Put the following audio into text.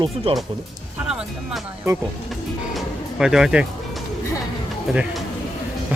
없을 줄 알았거든? 사람 완전 많아요. 그러니까. 화이팅 화이팅 화이팅.